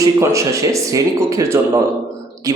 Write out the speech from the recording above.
প্রশিক্ষণ শেষে শ্রেণীকক্ষের জন্য।